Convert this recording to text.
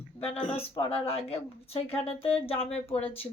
বেনারস পরার আগে সেইখানেতে জামে পড়েছিল।